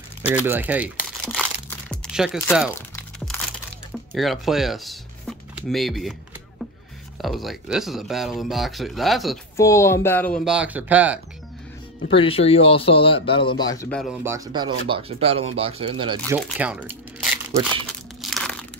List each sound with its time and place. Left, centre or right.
0.5 s speech: centre
1.7 s a sound: centre
2.7 s music: centre
4.1 s speech: centre
7.2 s speech: centre
9.6 s speech: centre
12.1 s speech: left; by 14.1 s centre
14.2 s speech: centre
16.3 s speech: centre
18.2 s crumpling: centre